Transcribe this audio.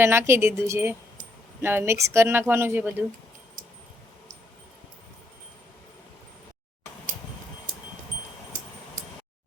નાખી દીધું છે. હવે મિક્સ કરી નાખવાનું છે બધું.